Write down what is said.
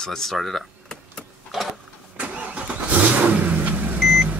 So let's start it up.